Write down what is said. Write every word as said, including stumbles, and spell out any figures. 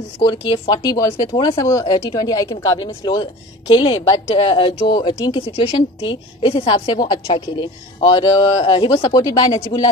Score किए forty balls पे। थोड़ा सा वो T twenty I के मुकाबले में स्लो खेले, बट जो टीम की सिचुएशन थी, इस हिसाब से वो अच्छा खेले और he was supported by Najibullah.